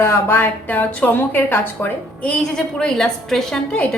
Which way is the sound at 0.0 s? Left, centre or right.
Left.